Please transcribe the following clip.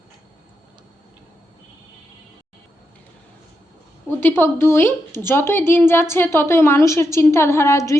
উদ্দীপক 2, যতই দিন যাচ্ছে ততই মানুষের চিন্তাধারা।